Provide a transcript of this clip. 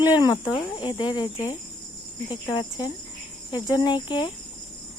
ফুলের মতো এদের, এই যে দেখতে পাচ্ছেন, এর জন্য একে।